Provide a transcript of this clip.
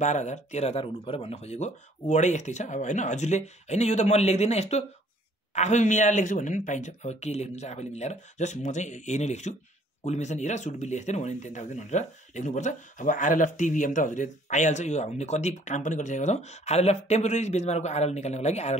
12,000 13,000 हुनु पऱ्यो भन्न खोजेको वर्डै यस्तै छ। अब होइन, हजुरले होइन यो त म लेख्दिनँ, यस्तो आफै मिलाएर लेख्छु भन्ने पनि पाइन्छ। अब के लेख्नु छ आफैले मिलाएर, जस्ट म चाहिँ यही नै लेख्छु, collimation error should be less than 1 in 10,000 भनेर लेख्नुपर्छ। अब आरएल अफ टिबिएम त हजुरले आइहाल्छ, यो हामीले कति काम पनि गरिसकेका छौँ। RL of temporary बेन्चमार्कको RL निकाल्नको लागि आरएल।